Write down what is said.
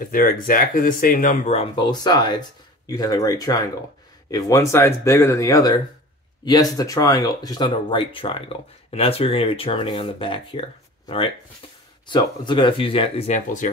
If they're exactly the same number on both sides, you have a right triangle. If one side's bigger than the other, yes, it's a triangle, it's just not a right triangle. And that's what you're going to be determining on the back here. All right. So let's look at a few examples here.